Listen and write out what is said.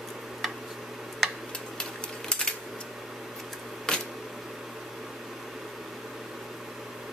(no speech)